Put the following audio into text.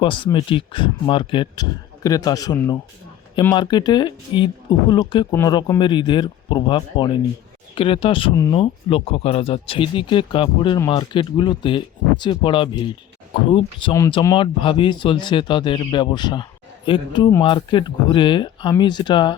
Cosmetic market ক্রেতা শূন্য। এ মার্কেটে ঈদ উপলক্ষে কোনো রকমের ঈদের প্রভাব পড়েনি, ক্রেতা শূন্য লক্ষ্য করা যাচ্ছে। এদিকে কাপড়ের মার্কেটগুলোতে উপচে পড়া ভিড়, খুব জমজমাটভাবেই চলছে তাদের ব্যবসা। একটু মার্কেট ঘুরে আমি যেটা